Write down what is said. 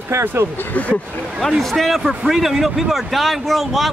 Paris Hilton? Why don't you stand up for freedom? You know, people are dying worldwide.